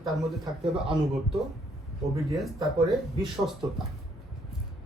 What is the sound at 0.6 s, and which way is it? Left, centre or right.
Speech, centre.